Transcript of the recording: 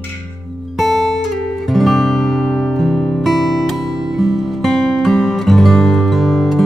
(no speech)